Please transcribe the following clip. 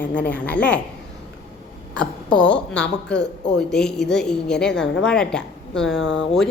അങ്ങനെയാണല്ലേ. അപ്പോൾ നമുക്ക് ഇത് ഇങ്ങനെ നമ്മൾ വഴറ്റാം. ഒരു.